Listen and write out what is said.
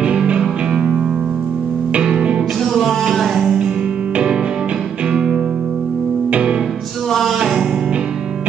July, July.